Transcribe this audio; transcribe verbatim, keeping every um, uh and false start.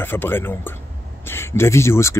Verbrennung. In der Video ist